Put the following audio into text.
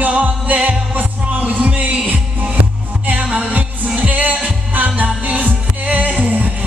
You're there, what's wrong with me? Am I losing it? I'm not losing it.